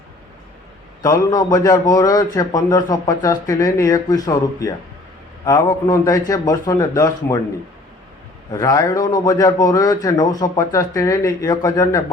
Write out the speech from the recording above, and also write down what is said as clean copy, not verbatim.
તલનો બજાર ભાવ રહ્યો છે 1550થી લઈને 2100 રૂપિયા. આવક નોંધાઈ છે 210 મણની. રાયડોનો બજાર ભાવ રહ્યો છે 950થી લઈને 1000.